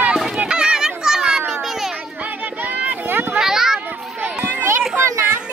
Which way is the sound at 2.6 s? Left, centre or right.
Right.